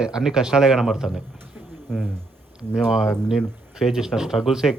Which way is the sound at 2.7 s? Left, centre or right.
Centre.